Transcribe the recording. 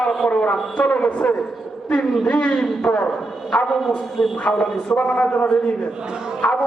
পরে ওরা চলে গেছে। 3 দিন পর আবু মুসলিম খাওলানি, সুবহানাল্লাহর জন্য রেডি। আবু।